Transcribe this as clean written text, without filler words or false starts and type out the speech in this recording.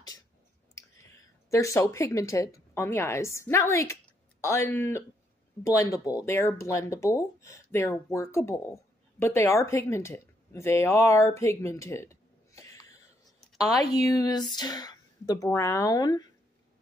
They're so pigmented on the eyes. Not like unblendable. They are blendable. They're workable. But they are pigmented. They are pigmented. I used the brown.